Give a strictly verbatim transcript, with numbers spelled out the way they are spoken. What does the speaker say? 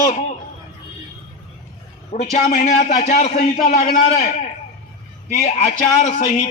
पुढच्या महिन्यात आचारसंहिता लागणार आहे. ती आचारसंहिता.